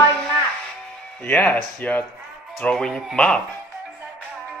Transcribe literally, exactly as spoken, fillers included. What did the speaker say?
Map. Yes, you're drawing map.